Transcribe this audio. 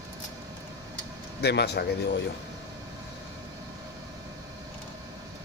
De masa, que digo yo.